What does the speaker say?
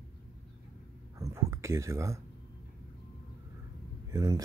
한번 볼게요, 제가. 얘는.